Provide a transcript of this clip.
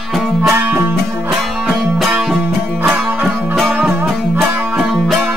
(no speech)